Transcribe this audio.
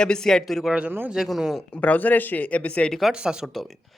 ABC ID তৈরি করার জন্য যে কোনো ব্রাউজারে এসে ABC ID card search করতে হবে।